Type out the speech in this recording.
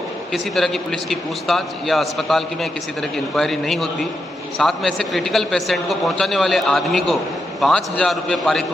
किसी तरह की पुलिस की पूछताछ या अस्पताल की में किसी तरह की इंक्वायरी नहीं होती। साथ में ऐसे क्रिटिकल पेशेंट को पहुंचाने वाले आदमी को 5,000 रुपये पारितोषिक।